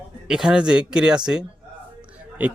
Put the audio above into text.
এখানে যে কেড়ে আছে, এই।